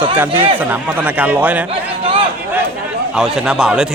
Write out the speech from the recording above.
สบการณ์ที่สนามพัฒนาการ100นะ เอาชนะบ่าวและ